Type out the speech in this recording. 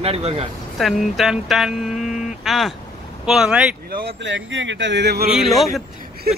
பின்னாடி பாருங்க. Done done done. போலாம் ரைட். லோகத்துல எங்கேயும் கிட்டாது இதே போல. லோக.